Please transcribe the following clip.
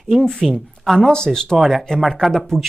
Enfim, a nossa história é marcada por